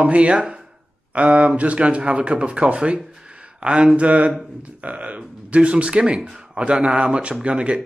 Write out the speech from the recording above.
I'm here. I'm just going to have a cup of coffee and do some skimming. I don't know how much I'm going to get.